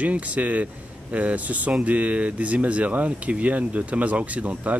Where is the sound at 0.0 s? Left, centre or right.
Right.